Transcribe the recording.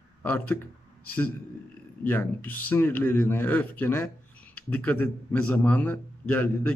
Artık siz yani sinirlerine, öfkene dikkat etme zamanı geldi de.